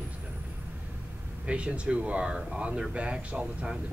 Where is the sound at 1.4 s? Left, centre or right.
Centre.